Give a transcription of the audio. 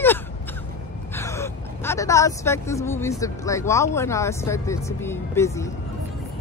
I did not expect this movie to, like, why wouldn't I expect it to be busy?